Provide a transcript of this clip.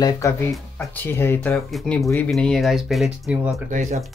Life काफ़ी अच्छी है, इतनी बुरी भी नहीं है गाइस पहले जितनी हुआ करता है। अब।